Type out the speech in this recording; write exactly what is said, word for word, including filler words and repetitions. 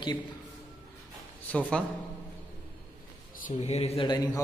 Keep sofa. So here is the dining hall.